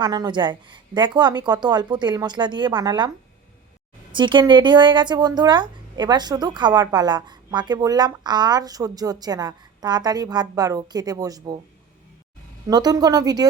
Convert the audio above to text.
বানানো যায়। দেখো আমি কত অল্প তেল মশলা দিয়ে বানালাম। চিকেন রেডি হয়ে গেছে বন্ধুরা, এবার শুধু খাওয়ার পালা। মাকে বললাম আর সহ্য হচ্ছে না, তাড়াতাড়ি ভাত বাড়ো, খেতে বসবো। নতুন কোনো ভিডিও।